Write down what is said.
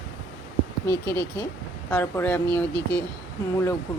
মেখে রেখে তারপরে আমি ওইদিকে মূলোগুলো।